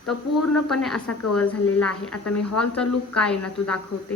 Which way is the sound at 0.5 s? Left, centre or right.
Centre.